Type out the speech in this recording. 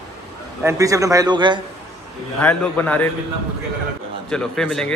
And पीछे अपने भाई लोग हैं, भाई लोग बना रहे हैं। चलो फिर मिलेंगे।